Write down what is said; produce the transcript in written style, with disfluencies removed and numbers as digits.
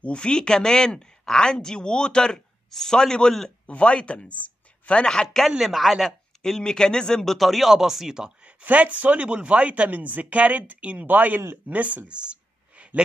وفي كمان عندي water soluble vitamins. فأنا هتكلم على ال mechanism بطريقة بسيطة. Fat soluble vitamins carried in bile micelles.